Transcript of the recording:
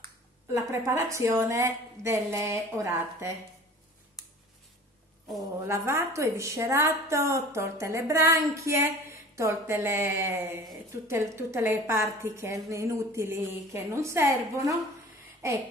La preparazione delle orate. Ho lavato e viscerato, tolte le branchie, tolte tutte le parti che inutili, che non servono.